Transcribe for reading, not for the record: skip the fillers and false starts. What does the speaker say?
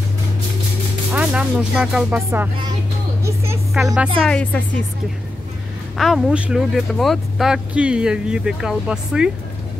А нам нужна колбаса. Колбаса и сосиски. А муж любит вот такие виды колбасы.